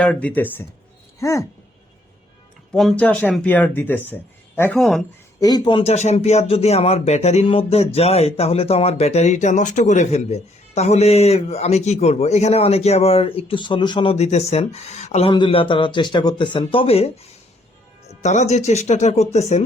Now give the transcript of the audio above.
দিতেছে, হ্যাঁ, 50 অ্যাম্পিয়ার দিতেছে। এখন এই 50 অ্যাম্পিয়ার যদি আমার ব্যাটারির মধ্যে যায় তাহলে তো আমার ব্যাটারিটা নষ্ট করে ফেলবে। তাহলে আমি কি করব? এখানে অনেকে আবার একটু সলিউশনও দিতেছেন, আলহামদুলিল্লাহ তারা চেষ্টা করতেছেন। তবে তারা যে চেষ্টাটা করতেছেন